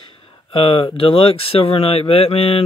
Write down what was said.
Deluxe Silver Knight Batman.